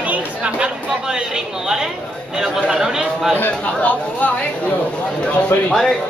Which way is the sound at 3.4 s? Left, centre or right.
Left.